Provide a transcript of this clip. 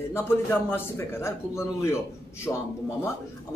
Napolitan Mastiff'e kadar kullanılıyor şu an bu mama. Ama